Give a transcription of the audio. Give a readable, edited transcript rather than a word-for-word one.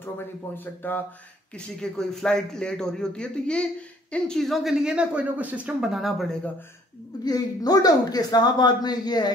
में नहीं पहुंच सकता, किसी के कोई फ्लाइट लेट हो रही होती है, तो ये इन चीज़ों के लिए ना कोई ना कोई सिस्टम बनाना पड़ेगा। ये नो डाउट कि इस्लामाबाद में ये है।